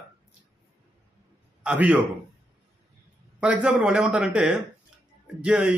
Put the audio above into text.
అభియోగం. For example వాళ్ళు ఏమంటారంటే,